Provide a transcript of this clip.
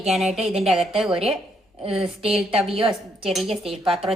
ാനായിട്ട് ഇതിന്റെ അകത്ത് ഒരു സ്റ്റീൽ തവിയോ ചെറിയ സ്റ്റീൽ പാത്രമോ.